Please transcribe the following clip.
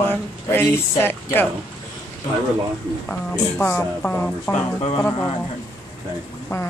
Ready, set, go. Ira Lahu is Bomber's Okay.